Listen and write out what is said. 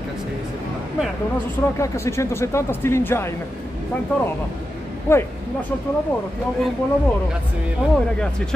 H670. Merda, un Asus ROG H670 Steel Engine. Tanta roba. Uè, ti lascio il tuo lavoro, ti auguro un buon lavoro. Grazie mille. A voi ragazzi, ciao.